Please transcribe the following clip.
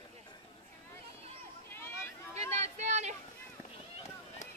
Good night, stay on her.